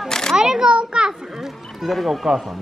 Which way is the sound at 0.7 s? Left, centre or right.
Right.